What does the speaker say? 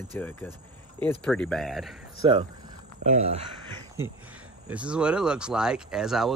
Into it because it's pretty bad. So this is what it looks like as I was.